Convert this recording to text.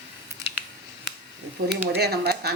இது பொரியும் போதே நம்ம.